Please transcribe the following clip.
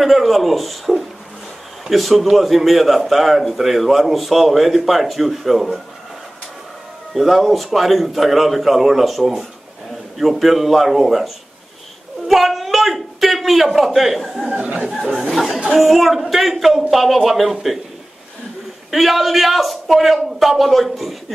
Primeiro da luz. Isso 2:30 da tarde, 3 horas, um sol velho de partir o chão, né? E dava uns 40 graus de calor na sombra. E o Pedro largou um verso. Boa noite, minha plateia! Voltei a cantar novamente. E aliás, por eu dar boa noite.